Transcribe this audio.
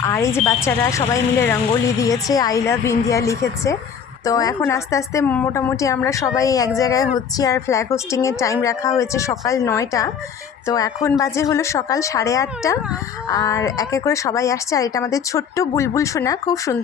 আর এই যে বাচ্চারা সবাই মিলে রঙ্গোলি দিয়েছে, I love India লিখেছে। তো এখন আস্তে আস্তে মোটামুটি আমরা সবাই এক জায়গায় হচ্ছি। আর ফ্ল্যাগ হোস্টিংয়ের টাইম রাখা হয়েছে সকাল 9টা। তো এখন বাজে হলো সকাল 8:30। আর এক এক করে সবাই আসছে। আর এটা আমাদের ছোট্ট বুলবুল সোনা, খুব সুন্দর।